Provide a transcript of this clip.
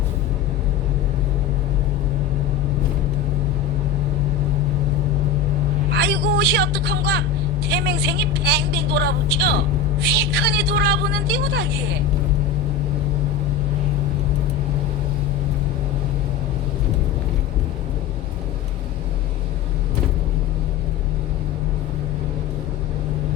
아이고, 히어떡한광 태맹생이 뱅뱅 돌아붙여. 휘크니 돌아보는데 우다기.